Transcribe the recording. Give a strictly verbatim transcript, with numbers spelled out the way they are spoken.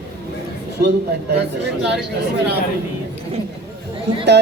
શું હતું તારી તારી તસવીર?